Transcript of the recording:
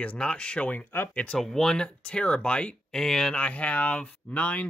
Is not showing up. It's a 1 terabyte, and I have 9